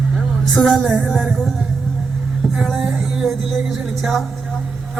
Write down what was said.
സുഖമല്ലേ എല്ലാവർക്കും? ഞങ്ങളെ ഈ വേദിയിലേക്ക് ക്ഷണിച്ച.